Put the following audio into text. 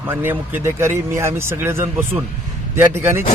माननीय मुख्याधिकारी, मी, आम्ही सगळेजण बसून त्या ठिकाणी.